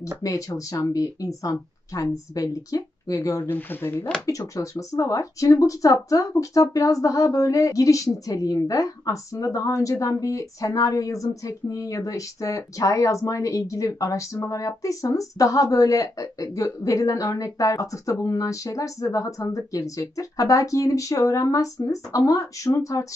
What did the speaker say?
gitmeye çalışan bir insan kendisi belli ki ve gördüğüm kadarıyla birçok çalışması da var. Şimdi bu kitap biraz daha böyle giriş niteliğinde. Aslında daha önceden bir senaryo yazım tekniği ya da işte hikaye yazmayla ilgili araştırmalar yaptıysanız daha böyle verilen örnekler, atıfta bulunan şeyler size daha tanıdık gelecektir. Ha belki yeni bir şey öğrenmezsiniz ama şunun tartışmasını